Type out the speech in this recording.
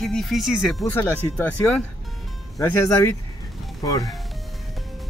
Qué difícil se puso la situación. Gracias, David, por